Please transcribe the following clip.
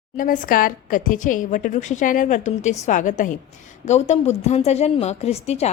नमस्कार, कथेचे वटवृक्ष चॅनलवर तुमचे स्वागत आहे. गौतम बुद्धांचा जन्म ख्रिस्तीच्या